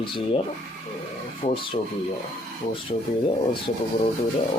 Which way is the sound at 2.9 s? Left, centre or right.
Left.